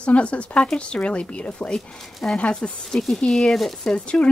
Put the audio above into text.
On it, so it's packaged really beautifully, and it has a sticker here that says Children's.